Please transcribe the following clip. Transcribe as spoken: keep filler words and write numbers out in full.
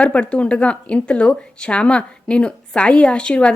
పడుతూ ఉండగా ఇంతలో శ్యామ, నేను సాయి ఆశీర్వాదం.